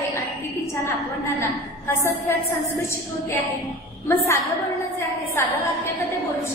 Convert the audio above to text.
आणि ती तिच्या नातवंडांना हसत खेळत संस्कृत शिकवते आहे. मग साधं बोलणं जे आहे, साधं वाक्य तर ते बोलू.